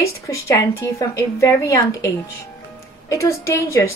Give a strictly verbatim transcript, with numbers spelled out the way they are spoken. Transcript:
Christianity from a very young age. It was dangerous.